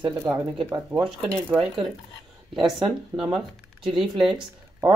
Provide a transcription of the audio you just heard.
लगाने के बाद वॉश करें, ड्राई करें। लहसुन, नमक, चिली फ्लेक्स और।